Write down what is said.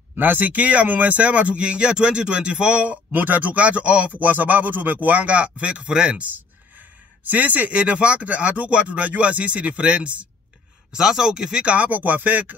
Nasikia mumesema tukiingia 2024 mutatucut off kwa sababu tumekuanga fake friends. Sisi in fact hatukuwa tunajua sisi ni friends. Sasa ukifika hapo kwa fake.